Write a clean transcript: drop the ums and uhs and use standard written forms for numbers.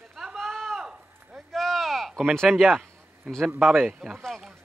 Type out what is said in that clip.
Comencem ja. Ens va bé, ja.